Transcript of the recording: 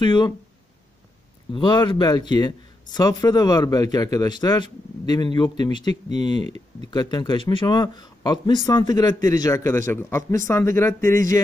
Suyu var belki. Safra da var belki arkadaşlar. Demin yok demiştik. Dikkatten kaçmış ama 60 santigrat derece arkadaşlar. 60 santigrat derece.